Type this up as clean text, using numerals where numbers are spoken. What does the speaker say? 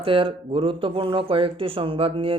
গুরুত্বপূর্ণ কয়েকটি সংবাদ নিয়ে।